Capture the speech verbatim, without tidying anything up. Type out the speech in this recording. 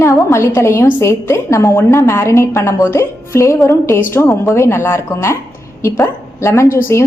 புதினாவும் மல்லித்தழையும் சேர்த்து நம்ம ஒன்றா மேரினேட் பண்ணும்போது ஃப்ளேவரும் டேஸ்ட்டும் ரொம்பவே நல்லா இருக்குங்க. இப்போ லெமன் ஜூஸையும்.